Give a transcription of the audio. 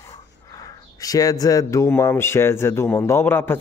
Siedzę, dumam, siedzę, dumam. Dobra,